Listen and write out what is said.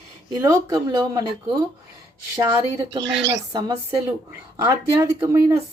ఈ లోకంలో మనకు శారీరకమైన సమస్యలు, ఆధ్యాత్మికమైన.